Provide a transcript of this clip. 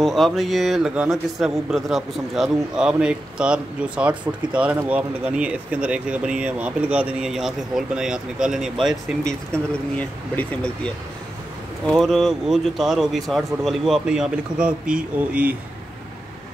तो आपने ये लगाना किस तरह वो ब्रदर आपको समझा दूँ। आपने एक तार जो 60 फुट की तार है ना, वो आपने लगानी है, इसके अंदर एक जगह बनी है वहाँ पे लगा देनी है, यहाँ से होल बना है यहाँ से निकाल लेनी है। बाहर सिम भी इसके अंदर लगनी है, बड़ी सिम लगती है। और वो जो तार होगी 60 फुट वाली, वो आपने यहाँ पे लिखा होगा POE।